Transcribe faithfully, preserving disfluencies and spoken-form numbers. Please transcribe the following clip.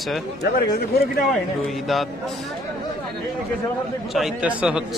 দুই দাঁত চাইতেছে হচ্ছে।